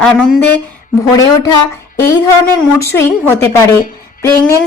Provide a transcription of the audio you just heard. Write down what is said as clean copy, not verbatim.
আনন্দে ভরে ওঠা, এই ধরনের মুড সুইং হতে পারে।